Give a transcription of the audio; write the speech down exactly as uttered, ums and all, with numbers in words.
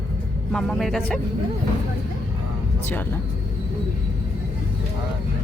মাম্মামের কাছে। চলো।